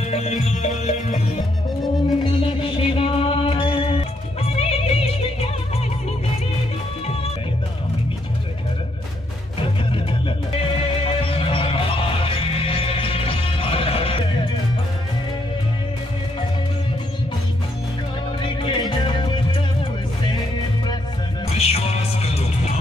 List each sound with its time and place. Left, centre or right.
0.1 s music: left
10.6 s music: left
18.4 s music: left
21.5 s music: left